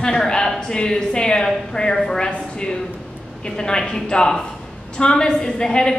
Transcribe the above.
Hunter up to say a prayer for us to get the night kicked off. Thomas is the head of